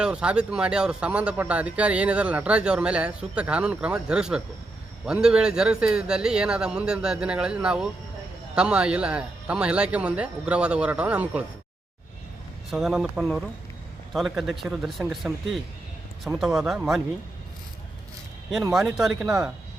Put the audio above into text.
ಅವರು ಸಾಬೀತು ಮಾಡಿ ಅವರು ಸಂಬಂಧಪಟ್ಟ ಅಧಿಕಾರಿ ಏನಿದಾರಲ್ಲ ನಟರಾಜ್ ಅವ್ರ ಮೇಲೆ ಸೂಕ್ತ ಕಾನೂನು ಕ್ರಮ ಜರುಗಿಸಬೇಕು. ಒಂದು ವೇಳೆ ಜರುಗಿಸದಿದ್ದಲ್ಲಿ ಏನಾದ ಮುಂದಿನ ದಿನಗಳಲ್ಲಿ ನಾವು ತಮ್ಮ ಇಲಾಖೆ ಮುಂದೆ ಉಗ್ರವಾದ ಹೋರಾಟವನ್ನು ಹಮ್ಮಿಕೊಳ್ತೀವಿ. ಸದಾನಂದಪ್ಪನವರು, ತಾಲೂಕು ಅಧ್ಯಕ್ಷರು, ದಲಿತ ಸಂಘರ್ಷ ಸಮಿತಿ ಸಮತವಾದ ಮಾನ್ವಿ. ಏನು ಮಾನ್ವಿ ತಾಲೂಕಿನ.